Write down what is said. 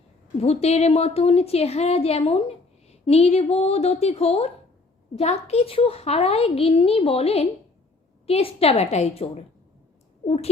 ভূতের মতন চেহারা যেমন নির্বোধ অতি ঘোর, যা কিছু হারায় গিন্নি বলেন কেষ্টা বেটাই চোর। উঠি।